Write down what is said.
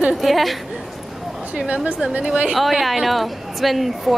Yeah. She remembers them anyway. Oh yeah, I know. It's been 4